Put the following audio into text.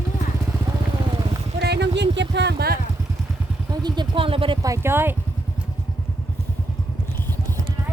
ผู้ใดน้องยิ่งเจ็บท้องบ่ น้องยิ่งเจ็บท้องเลยบ่ได้ไปจ้อย